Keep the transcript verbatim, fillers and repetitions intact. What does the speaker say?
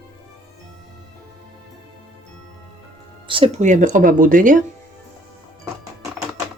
Wsypujemy oba budynie.